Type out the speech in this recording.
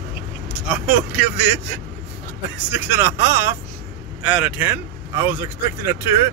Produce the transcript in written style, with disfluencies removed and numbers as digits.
I will give this a 6.5 out of 10. I was expecting a 2.